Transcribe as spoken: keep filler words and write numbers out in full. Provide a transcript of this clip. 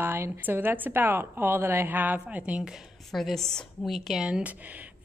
So that's about all that I have, I think, for this weekend.